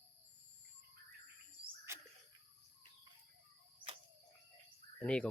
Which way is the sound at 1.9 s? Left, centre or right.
Centre.